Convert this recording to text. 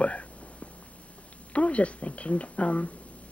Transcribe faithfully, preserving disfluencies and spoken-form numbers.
What? I was just thinking, um...